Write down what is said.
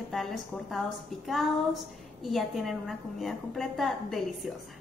Vegetales cortados picados y ya tienen una comida completa deliciosa.